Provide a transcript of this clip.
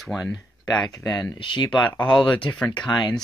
One back then. She bought all the different kinds.